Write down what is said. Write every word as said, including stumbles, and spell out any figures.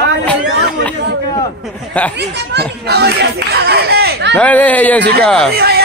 No le deje, Jessica.